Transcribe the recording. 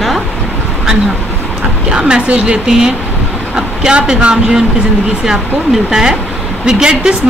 अन्हा। आप क्या मैसेज लेते हैं, अब क्या पैगाम जो है उनकी ज़िंदगी से आपको मिलता है? We get this.